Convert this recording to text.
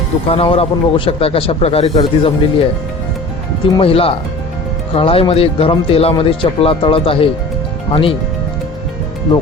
दुकानावर आपण बघू शकता कशा प्रकारे गर्दी जमलेली आहे. ती महिला कढाईमध्ये गरम तेलामध्ये चपला तळत आहे आणि.